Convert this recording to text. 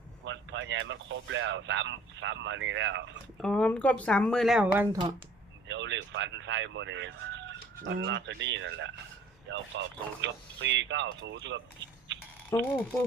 มันพอใหญ่มันครบแล้วสามอันนี้แล้ว อ๋อมันครบ3 มื้อแล้ววันเถาะ เดี๋ยวเรียกฟันไส้มื้อนี้ฟันราชนีนั่นแหละเดี๋ยว90กับ490กับ โอ้ปู